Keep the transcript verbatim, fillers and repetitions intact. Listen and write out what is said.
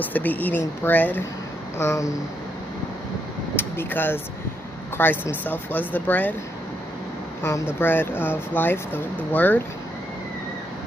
To be eating bread, um, because Christ himself was the bread, um, the bread of life, the, the word.